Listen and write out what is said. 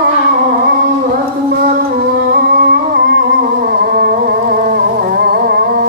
Akbar.